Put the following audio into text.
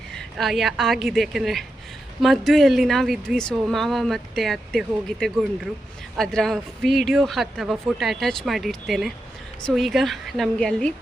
ಆಗಿದೆ. ಯಾಕೆಂದರೆ ಮದುವೆಯಲ್ಲಿ ನಾವಿದ್ವಿ. ಸೊ ಮಾವ ಮತ್ತು ಅತ್ತೆ ಹೋಗಿ ತೆಗೊಂಡ್ರು. ಅದರ ವೀಡಿಯೋ ಅಥವಾ ಫೋಟೋ ಅಟ್ಯಾಚ್ ಮಾಡಿರ್ತೇನೆ. ಸೊ ಈಗ ನಮಗೆ ಅಲ್ಲಿ.